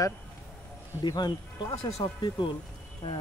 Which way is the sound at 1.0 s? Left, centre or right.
Left.